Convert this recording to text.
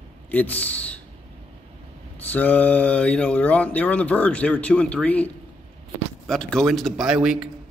It's you know, they were on the verge. They were 2-3, about to go into the bye week.